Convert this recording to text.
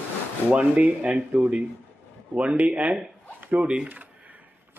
1D and 2D, 1D and 2D.